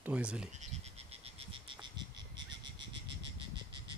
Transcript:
Dois ali.